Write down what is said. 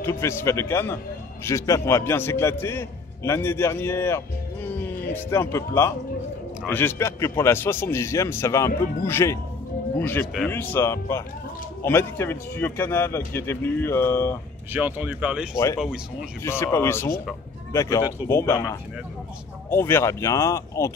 Tout le festival de Cannes. J'espère qu'on va bien s'éclater. L'année dernière, c'était un peu plat. Ouais. Et j'espère que pour la 70e, ça va un peu bouger. Bouger plus. On m'a dit qu'il y avait le studio Canal qui était venu. J'ai entendu parler, je ne sais pas où ils sont. Je sais pas où ils sont. D'accord. Peut-être au bon, ben, Martinez, je sais pas. On verra bien. En